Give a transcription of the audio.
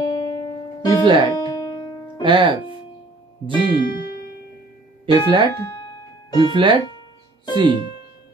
E flat, F, G, A flat, B flat, C.